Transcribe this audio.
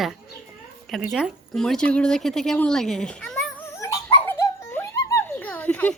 খাদিজা, মরিচের গুঁড়ো দিয়ে খেতে কেমন লাগে? আমার অনেক ভালো লাগে।